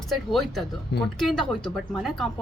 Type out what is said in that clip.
Side ಹೋಯ್ತದು, ಕೊಟ್ಟಿಗೆಯಿಂದ ಹೋಯ್ತು, but ಮನೆ compound.